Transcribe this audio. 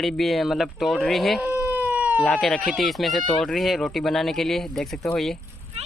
भी मतलब तोड़ रही है, ला के रखी थी, इसमें से तोड़ रही है रोटी बनाने के लिए, देख सकते हो ये।